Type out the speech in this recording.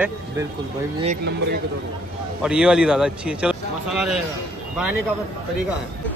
बिल्कुल भाई, एक नंबर की कचौड़ी। और ये वाली ज़्यादा अच्छी है। चलो मसाला रहेगा, बनाने का तरीका है।